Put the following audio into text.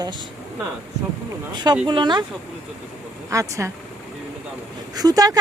না, সবগুলো না। সবগুলো না? সবগুলো 1450। আচ্ছা। বিভিন্ন দামে থাকে। সুতার।